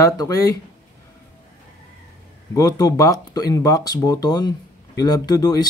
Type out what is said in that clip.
Okay? Go to back to inbox button. You'll have to do is